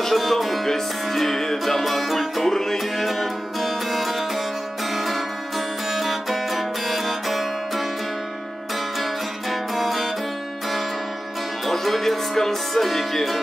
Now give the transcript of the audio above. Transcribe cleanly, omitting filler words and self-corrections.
Же тонкости, дома культурные. Может, в детском садике.